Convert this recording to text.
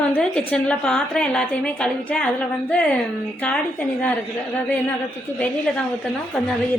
வந்து கிச்சனில் பாத்திரம் எல்லாத்தையுமே கழுவிட்டேன். அதில் வந்து காடி தண்ணி தான் இருக்குது. அதாவது என்ன, அதை தூக்கி வெளியில் தான் ஊற்றணும். கொஞ்சம் அது.